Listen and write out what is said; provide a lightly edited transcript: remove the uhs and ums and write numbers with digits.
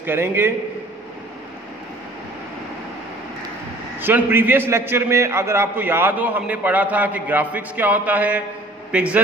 करेंगे। Student, previous lecture में अगर आपको याद हो हमने पढ़ा था कि ग्राफिक्स क्या होता है, पिक्सल।